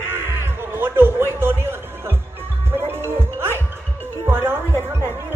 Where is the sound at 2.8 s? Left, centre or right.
Right.